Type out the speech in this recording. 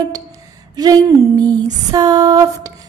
Ring me soft.